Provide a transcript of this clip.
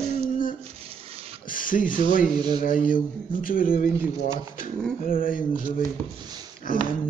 Sì, si vede, io, non si vede 24, allora io non si vede.